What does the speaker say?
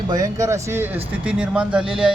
भयंकर अशी स्थिती निर्माण झालेली आहे.